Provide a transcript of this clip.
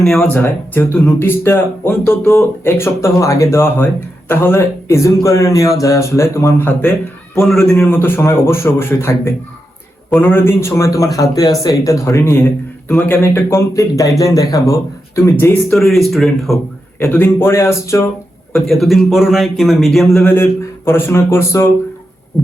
নেওয়া যায়, যেহেতু নোটিশটা অন্তত এক সপ্তাহ আগে দেওয়া হয়, তাহলে এজিউম করে নেওয়া যায় আসলে তোমার হাতে 15 দিনের মতো সময় অবশ্যই অবশ্যই থাকবে। 15 দিন সময় তোমার হাতে আছে, এটা ধরে নিয়ে তোমাকে আমি একটা কমপ্লিট গাইডলাইন দেখাবো। তুমি যেই স্তরের স্টুডেন্ট হোক, এতদিন পরে আসছো, এতদিন পড়ো নাই কিংবা মিডিয়াম লেভেলের পড়াশোনা করছো।